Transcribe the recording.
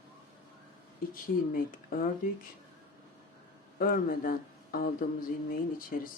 2 ilmek ördük. Örmeden aldığımız ilmeğin içerisine.